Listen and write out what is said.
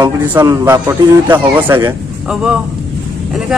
Competition বা প্ৰতিযোগিতা হ'ব চাগে? হ'ব, এনেকৈ।